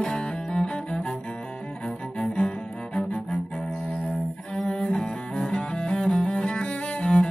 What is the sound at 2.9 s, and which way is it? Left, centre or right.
Cello, centre.